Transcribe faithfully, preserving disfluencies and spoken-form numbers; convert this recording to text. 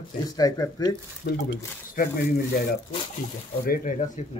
इस टाइप का आपके बिल्कुल बिल्कुल। स्टड में भी मिल जाएगा आपको। ठीक है। और रेट रहेगा सिर्फ।